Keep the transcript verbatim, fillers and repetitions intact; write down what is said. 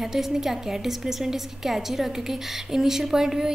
है तो इसने क्या किया है, डिस्प्लेसमेंट इसकी क्या है, जीरो है, क्योंकि इनिशियल पॉइंट भी।